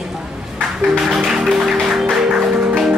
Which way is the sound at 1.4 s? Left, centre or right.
Centre.